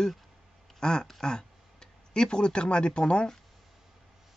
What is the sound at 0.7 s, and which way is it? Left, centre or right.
Speech, centre.